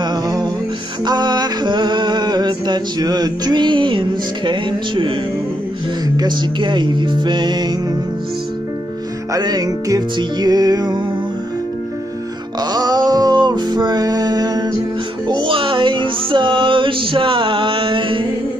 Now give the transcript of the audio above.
I heard that your dreams came true. Guess she gave you things I didn't give to you. Old friend, why you so shy?